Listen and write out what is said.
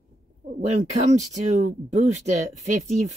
When it comes to booster 50